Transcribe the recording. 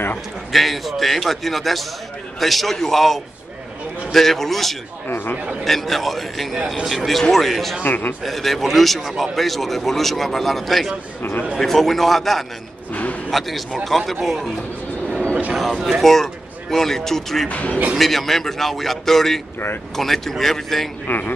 Games thing, but you know, they show you how the evolution in this world is. The evolution about baseball, the evolution of a lot of things. Before we know how that, and I think it's more comfortable. Before we only 2-3 media members, now we have 30, connecting with everything.